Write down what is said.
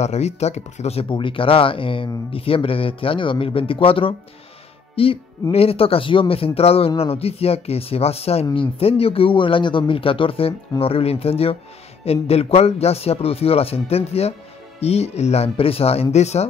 La revista, que por cierto se publicará en diciembre de este año, 2024. Y en esta ocasión me he centrado en una noticia que se basa en un incendio que hubo en el año 2014, un horrible incendio, del cual ya se ha producido la sentencia y la empresa Endesa,